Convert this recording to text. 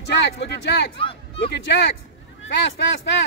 Jax, look at Jax. Look at Jax. Fast, fast, fast.